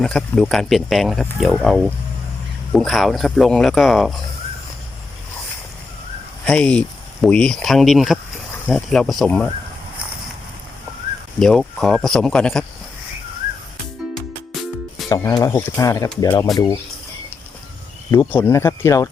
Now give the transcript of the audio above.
นะครับ ดูการเปลี่ยนแปลงนะครับ เดี๋ยวเอา ปูนขาวนะครับ ลงแล้วก็ ให้ปุ๋ยทางดินครับนะที่เราผสม เดี๋ยวขอผสมก่อนนะครับ 2565 นะครับ เดี๋ยวเรามาดูผลนะครับที่เรา